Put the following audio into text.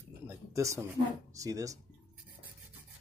Like this one. See this?